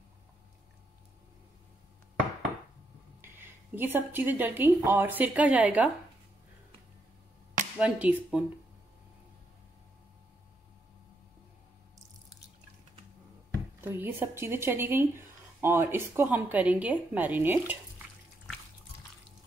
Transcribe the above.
ये सब चीज़ें डल गई और सिरका जाएगा 1 टीस्पून। तो ये सब चीज़ें चली गई और इसको हम करेंगे मैरिनेट।